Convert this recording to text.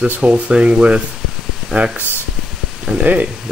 This whole thing with x and a.